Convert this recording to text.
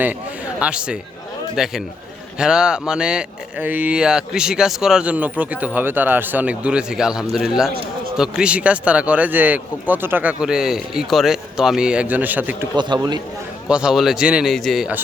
আসছে দেখেন, হেরা মানে এই কৃষিকাজ করার জন্য প্রকৃতভাবে তারা আসছে অনেক দূরে থেকে, আলহামদুলিল্লাহ। তো কৃষিকাজ তারা করে যে কত টাকা করে ই করে, তো আমি একজনের সাথে একটু কথা বলি, কথা বলে জেনে নেই যে।